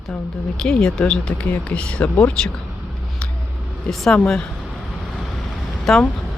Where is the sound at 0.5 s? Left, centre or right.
Centre.